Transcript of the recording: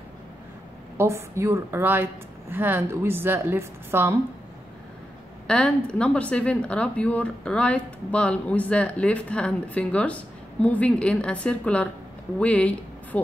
of your right hand with the left thumb. And number 7, rub your right palm with the left hand fingers, moving in a circular way.